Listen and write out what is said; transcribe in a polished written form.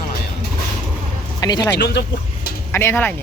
อันนี้เท่าไหร่ นมชมพู อันนี้เท่าไหร่เนี่ย